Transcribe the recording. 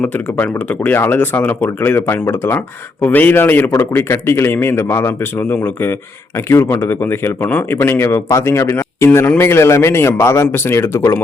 சருமத்திற்கு பயன்படுத்தக்கூடிய அழகு சாதன பொருட்களை இதை பயன்படுத்தலாம். இப்போ வெயிலால் ஏற்படக்கூடிய கட்டிகளையுமே இந்த பாதாம் பிசின் வந்து உங்களுக்கு க்யூர் பண்ணுறதுக்கு வந்து ஹெல்ப் பண்ணும். இப்போ நீங்கள் பார்த்தீங்க அப்படின்னா இந்த நன்மைகள் எல்லாமே நீங்கள் பாதாம் பிசின் எடுத்துக்கொள்ளும்.